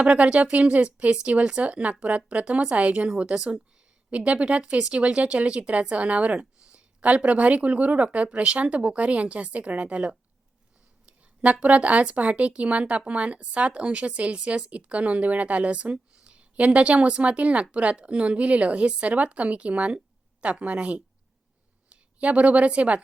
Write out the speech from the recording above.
प्रकारच्या फिल्म फेस्टिवलचं नागपुरात प्रथमच आयोजन होत असून विद्यापीठात फेस्टिवलच्या चलचित्राचं अनावरण काल प्रभारी कुलगुरू डॉक्टर प्रशांत बोकारे यांच्या हस्ते करण्यात आलं. नागपुरात आज पहाटे किमान तापमान 7 अंश सेल्सिअस इतकं नोंदविण्यात आलं असून यंदाच्या मोसमातील नागपुरात नोंदविलेलं हे सर्वात कमी किमान तापमान आहे. याबरोबरच हे बातमी.